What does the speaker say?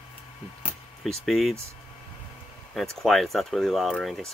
Three speeds, and it's quiet. It's not really loud or anything.